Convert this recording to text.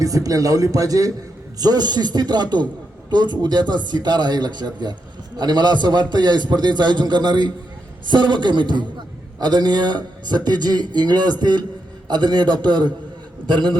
Discipline लावली पाहिजे. जो शिस्तीत राहतो तोच उद्याचा सितार आहे, लक्षात घ्या. आणि मला असं वाटतं, या स्पर्धेचं आयोजन करणारी सर्व कमिटी, आदरणीय सतीजी इंगळे असतील, आदरणीय डॉक्टर धर्मेंद्र.